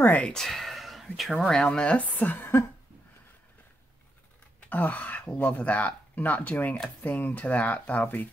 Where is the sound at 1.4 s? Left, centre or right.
Centre; by 2.6 s left.